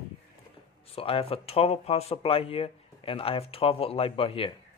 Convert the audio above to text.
So I have a 12 volt power supply here and I have 12 volt light bar here.